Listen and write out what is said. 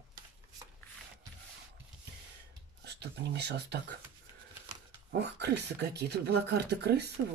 Чтоб не мешалось так. Ох, крысы какие. Тут была карта крысы.